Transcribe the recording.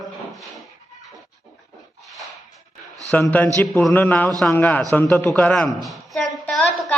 संतांची पूर्ण नाव सांगा. संत तुकाराम. संत.